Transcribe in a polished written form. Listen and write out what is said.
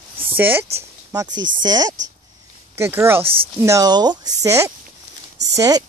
Sit. Moxie, sit. Good girl. No. Sit. Sit.